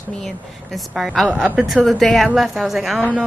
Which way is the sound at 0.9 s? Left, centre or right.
Centre.